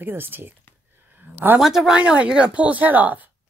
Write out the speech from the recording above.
Look at those teeth. I want the rhino head. You're going to pull his head off.